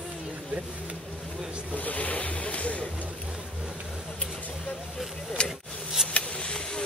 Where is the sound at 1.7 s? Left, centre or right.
Left.